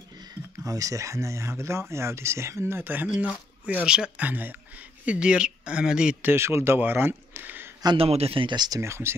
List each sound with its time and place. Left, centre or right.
0.2 s speech: right
3.6 s speech: centre
4.3 s speech: right
6.2 s speech: right
7.8 s speech: right
8.6 s speech: right